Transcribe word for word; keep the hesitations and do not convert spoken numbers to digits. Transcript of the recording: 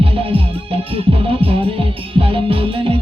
হায় হায়, আর কিছুক্ষণ পরে তাই নইলেন।